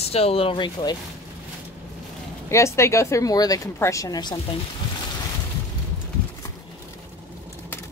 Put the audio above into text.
Still a little wrinkly. I guess they go through more of the compression or something.